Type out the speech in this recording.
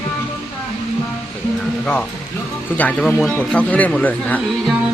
โอเคนะแล้วก็ ทุกอย่างจะประมวลผลเข้าเครื่องเล่นหมดเลยนะฮะ